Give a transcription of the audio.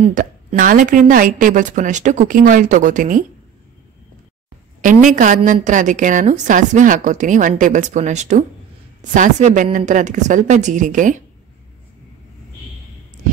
4ರಿಂದ 5 table spoon ಅಷ್ಟು cooking oil ತಗೋತೀನಿ. ಎಣ್ಣೆ ಕಾದ ನಂತರ ಅದಕ್ಕೆ ನಾನು ಸಾಸಿವೆ ಹಾಕೋತೀನಿ 1 ಟೇಬಲ್ ಸ್ಪೂನ್ ಅಷ್ಟು. ಸಾಸಿವೆ ಬೆಂದ ನಂತರ ಅದಕ್ಕೆ ಸ್ವಲ್ಪ ಜೀರಿಗೆ.